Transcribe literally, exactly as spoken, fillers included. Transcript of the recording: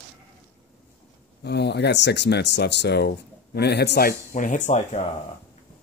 Uh, I got six minutes left, so when it hits like when it hits like uh.